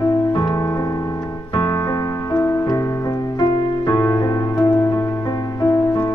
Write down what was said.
(no speech)